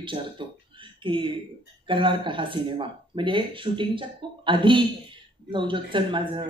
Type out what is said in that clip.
विचारतो की करणार का हा सिनेमा. म्हणजे शूटिंगच्या खूप आधी नवज्योतचं माझं.